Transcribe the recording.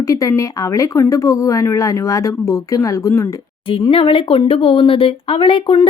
തന്നെ അവളെ കൊണ്ടുപോകുവാനുള്ള അനുവാദം ബോക്യു നൽകുന്നുണ്ട്. ജിൻ അവളെ കൊണ്ടുപോകുന്നത് അവളെ കൊണ്ട്